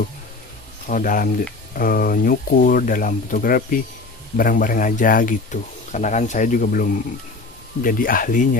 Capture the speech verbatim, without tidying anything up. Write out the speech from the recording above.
Kalau dalam e, nyukur, dalam fotografi bareng-bareng aja gitu. Karena kan saya juga belum jadi ahlinya.